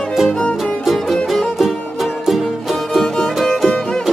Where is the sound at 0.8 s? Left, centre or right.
Centre.